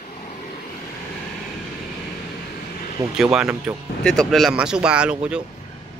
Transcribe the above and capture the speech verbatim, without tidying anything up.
một triệu ba năm chục. Tiếp tục đây là mã số ba luôn cô chú.